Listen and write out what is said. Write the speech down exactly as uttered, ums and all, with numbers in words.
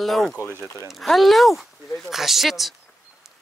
Hallo. Border Collie zit erin. Hallo. Ga zit.